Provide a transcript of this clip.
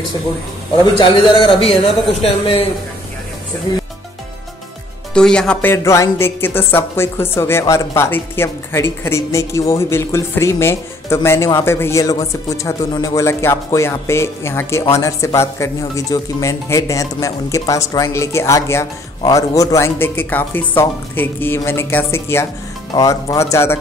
It's good. और अभी 40,000 अगर अभी है ना तो कुछ टाइम में। तो यहाँ पे ड्राइंग देख के तो सब कोई खुश हो गए और बारी थी अब घड़ी खरीदने की, वो भी बिल्कुल फ्री में। तो मैंने वहाँ पे भैया लोगों से पूछा तो उन्होंने बोला कि आपको यहाँ के ऑनर से बात करनी होगी जो कि मेन हेड हैं। तो मैं उनके पास ड्राइंग लेके आ गया और वो ड्राइंग देख के काफ़ी शौक थे कि मैंने कैसे किया और बहुत ज़्यादा।